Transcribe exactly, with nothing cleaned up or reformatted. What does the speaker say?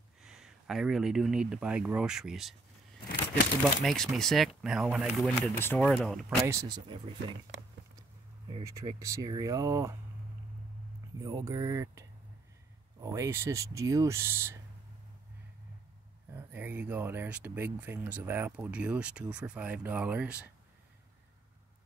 I really do need to buy groceries. Just about makes me sick now when I go into the store, though, the prices of everything. There's Trix cereal, yogurt, Oasis juice. Uh, there you go. There's the big things of apple juice, two for five dollars.